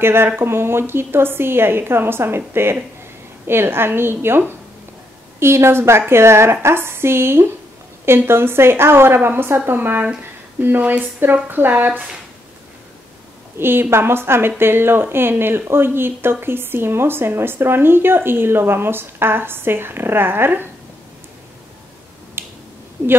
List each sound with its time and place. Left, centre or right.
0.0 s a woman's voice: right
13.6 s speech: right
22.4 s finger snapping: right